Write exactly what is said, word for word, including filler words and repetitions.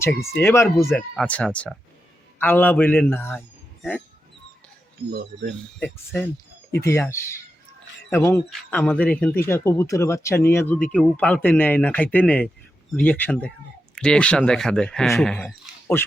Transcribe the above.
গেছে। এবার বুঝেন। আচ্ছা আচ্ছা। আল্লাহ বলে নাই। হ্যাঁ, দেখছেন ইতিহাস। এবং আমাদের এখান থেকে কবুতরের বাচ্চা নিয়ে যদি কেউ পালতে নেয় না খাইতে নেয়, রিয়াকশন দেখা দেয়। রিয়াকশন দেখা দেয়। হ্যাঁ হ্যাঁ অসুখ হয়। অসুখ।